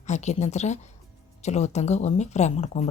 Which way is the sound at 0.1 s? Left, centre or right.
Left.